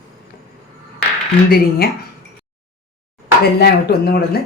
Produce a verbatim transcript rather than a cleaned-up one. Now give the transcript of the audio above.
മുന്തിരിങ്ങ, ഇതെല്ലാം ഇട്ട് ഒന്നും കൂടെ ഒന്ന്.